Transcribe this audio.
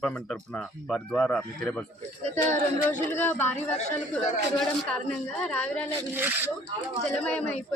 Department తరఫున వారి ద్వారా మీకు తెలియపరుస్తుంది. గత 2 రోజులుగా భారీ వర్షాలు కురవడం కారణంగా రావిరాల విలేజ్లో జలమయం అయిపోయింది.